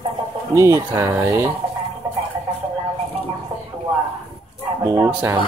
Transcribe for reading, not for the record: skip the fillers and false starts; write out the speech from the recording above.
นี่ขาย หมูสาม